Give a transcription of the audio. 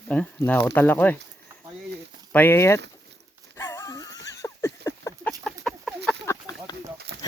Ah, nautal ako eh. Payayet.